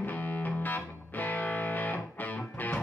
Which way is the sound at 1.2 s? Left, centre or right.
Left.